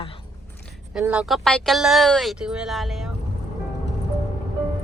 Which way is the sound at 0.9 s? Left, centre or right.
Centre.